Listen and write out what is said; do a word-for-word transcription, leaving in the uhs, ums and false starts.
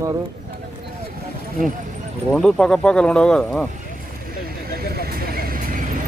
రెండు పక్క పక్కలు ఉండవు కదా.